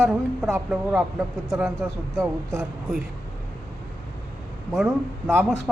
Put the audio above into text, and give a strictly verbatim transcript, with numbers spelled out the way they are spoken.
होईल, पण आपल्याबरोबर आपल्या पितरांचा सुद्धा उद्धार होईल. म्हणून नामस्मरण.